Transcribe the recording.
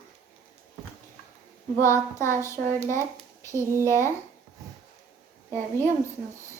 Bu hatta şöyle pilli. Görebiliyor musunuz?